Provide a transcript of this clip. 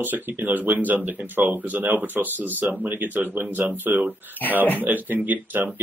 Also keeping those wings under control, because an albatross is, when it gets those wings unfurled, it can get